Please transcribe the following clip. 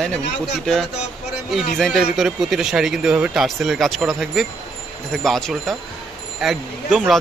এবং প্রতিটা এই ডিজাইনটার ভিতরে প্রতিটা শাড়ি কিন্তু এভাবে টার্সেলের কাজ করা থাকবে। এটা থাকবে আঁচলটা, একদম।